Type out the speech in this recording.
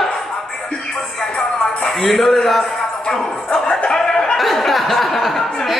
You know that I.